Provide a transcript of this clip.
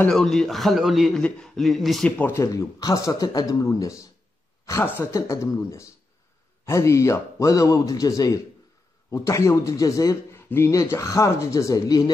خلعوا les supporters اليوم، خاصة آدم الوناس، خاصة آدم الوناس. هذه هي، وهذا هو ولد الجزائر، وتحية ولد الجزائر اللي ناجح خارج الجزائر، اللي هنا.